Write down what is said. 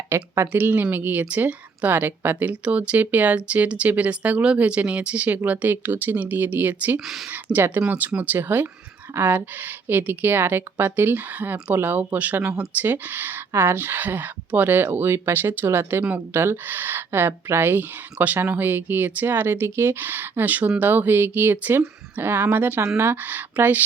এক পাতিল নেমে গিয়েছে, তো আরেক পাতিল। তো যে পেঁয়াজের যে বেরেস্তাগুলো ভেজে নিয়েছি সেগুলোতে একটু চিনি দিয়ে দিয়েছি যাতে মুচমুচে হয়। আর এদিকে আরেক পাতিল পোলাও বসানো হচ্ছে। আর পরে ওই পাশে চুলাতে মুগ ডাল প্রায় কষানো হয়ে গিয়েছে। আর এদিকে সন্ধ্যাও হয়ে গিয়েছে। আমাদের রান্না প্রায়।